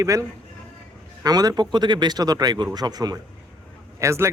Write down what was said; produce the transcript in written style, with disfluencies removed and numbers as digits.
নেবেন, আমাদের পক্ষ থেকে বেস্টটা তো ট্রাই করবো সবসময়। As like.